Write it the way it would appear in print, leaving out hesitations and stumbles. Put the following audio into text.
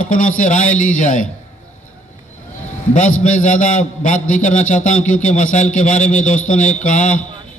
कारकुनों से राय ली जाए। बस मैं ज़्यादा बात नहीं करना चाहता हूँ क्योंकि मसाइल के बारे में दोस्तों ने कहा।